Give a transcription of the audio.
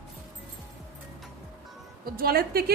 ও জলের থেকে।